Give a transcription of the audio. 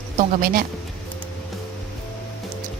ตรงกันไหมเนี่ย